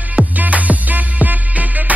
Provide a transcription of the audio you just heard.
(no speech)